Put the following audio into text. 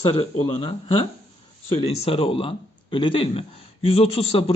Sarı olana. Ha? Söyleyin, sarı olan. Öyle değil mi? 130 ise